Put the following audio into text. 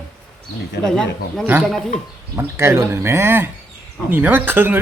มันอีก ได้ยัง ยังอีกจักนาที มันใกล้แล้วนี่แหม นี่แหมมันครึ่งแล้ว